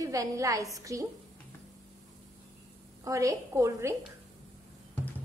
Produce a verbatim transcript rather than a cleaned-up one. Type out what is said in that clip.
Vanilla ice cream और एक cold drink.